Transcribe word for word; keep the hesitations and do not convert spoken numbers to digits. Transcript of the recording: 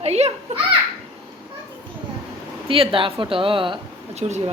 అయ్యో, తీయద్దా ఫోటో? చూడు జీవా.